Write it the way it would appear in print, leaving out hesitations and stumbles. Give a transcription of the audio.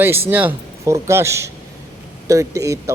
Price niya for cash, 38,000.